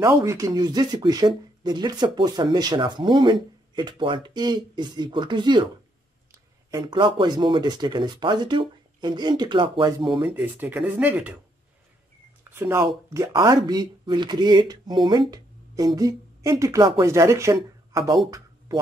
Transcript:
Now we can use this equation that let's suppose summation of moment at point A is equal to 0, and clockwise moment is taken as positive and the anticlockwise moment is taken as negative. So now the RB will create moment in the anticlockwise direction about